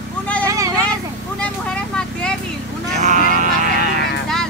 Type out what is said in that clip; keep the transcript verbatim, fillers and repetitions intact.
Uno de mujer, una de mujer es más débil, uno de mujer es más sentimental.